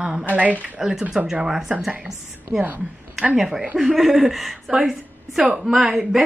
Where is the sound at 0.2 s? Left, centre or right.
Right.